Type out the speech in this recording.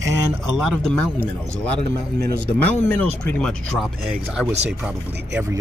And a lot of the mountain minnows, a lot of the mountain minnows, the mountain minnows pretty much drop eggs, I would say probably every